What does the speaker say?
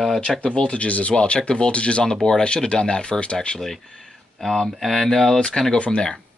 check the voltages as well. Check the voltages on the board. I should have done that first, actually. And let's kind of go from there.